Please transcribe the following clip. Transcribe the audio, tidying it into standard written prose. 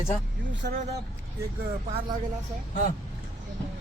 इथून सरळ जा, एक पार लागेल असा. हा.